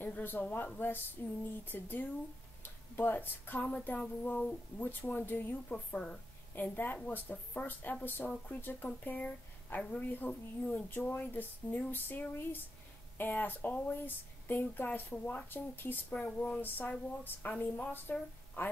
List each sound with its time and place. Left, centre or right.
0.0 s speech: left